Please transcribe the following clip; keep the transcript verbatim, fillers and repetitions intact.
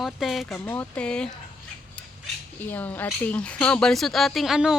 Kamote, kamote. Yung ating, oh, bansot ating ano.